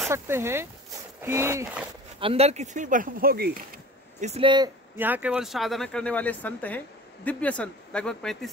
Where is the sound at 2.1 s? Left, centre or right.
Right.